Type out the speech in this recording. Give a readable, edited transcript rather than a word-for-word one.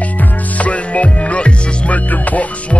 Same old nuts is making bucks.